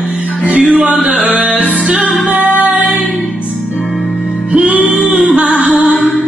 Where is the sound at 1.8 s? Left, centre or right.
Right.